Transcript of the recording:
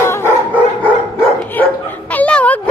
Ala, wag.